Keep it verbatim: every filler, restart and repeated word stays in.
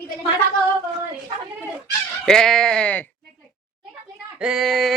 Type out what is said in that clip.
ए ए.